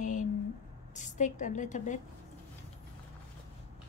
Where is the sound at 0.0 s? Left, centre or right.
Centre.